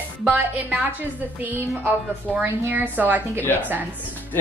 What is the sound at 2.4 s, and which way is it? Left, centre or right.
A woman's voice, right.